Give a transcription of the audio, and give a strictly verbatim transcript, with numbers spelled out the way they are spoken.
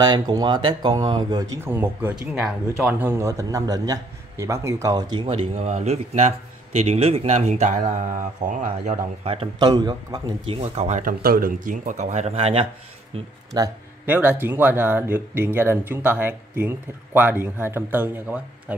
Đây em cũng test con G chín không một G chín nghìn gửi cho anh Hưng ở tỉnh Nam Định nha. Thì bác yêu cầu chuyển qua điện lưới Việt Nam. Thì điện lưới Việt Nam hiện tại là khoảng là dao động hai trăm tư đó, các bác nên chuyển qua cầu hai trăm tư, đừng chuyển qua cầu hai trăm hai mươi nha. Đây, nếu đã chuyển qua điện, điện gia đình chúng ta hãy chuyển qua điện hai trăm tư nha các bác.